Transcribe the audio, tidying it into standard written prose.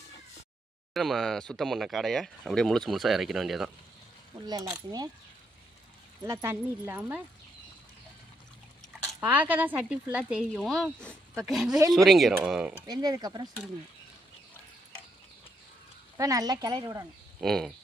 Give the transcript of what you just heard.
நம்ம சுத்தம் பண்ண காடையை அப்படியே முழுசு முழுசாக இறக்கிட வேண்டியதுதான். உள்ள எல்லாத்தையுமே நல்லா தண்ணி இல்லாமல் பார்க்க தான் சட்டி ஃபுல்லாக தெரியும். இப்போ சுருங்கிரும். வெந்ததுக்கப்புறம் சுருங்கும். இப்போ நல்லா கிளறி விடணும். ம்.